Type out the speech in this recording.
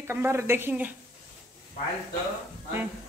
कंबर देखेंगे।